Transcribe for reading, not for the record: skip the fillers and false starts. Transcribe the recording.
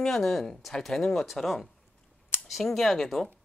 쓰면은 잘 되는 것처럼 신기하게도.